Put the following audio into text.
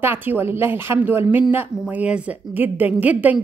بتاعتي ولله الحمد والمنة مميزة جدا جدا.